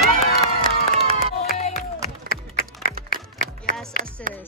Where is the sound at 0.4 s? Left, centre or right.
Right.